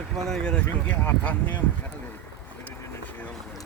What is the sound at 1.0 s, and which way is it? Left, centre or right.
Speech, left.